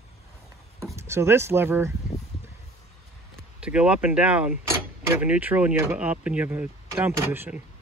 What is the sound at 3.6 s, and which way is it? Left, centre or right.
Speech, centre.